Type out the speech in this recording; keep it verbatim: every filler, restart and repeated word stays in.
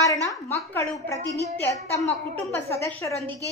ಕಾರಣ ಮಕ್ಕಳು ಪ್ರತಿನಿತ್ಯ ತಮ್ಮ ಕುಟುಂಬ ಸದಸ್ಯರೊಂದಿಗೆ.